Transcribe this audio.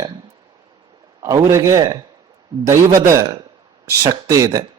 ಅವರಿಗೆ ದೈವದ ಶಕ್ತಿ ಇದೆ.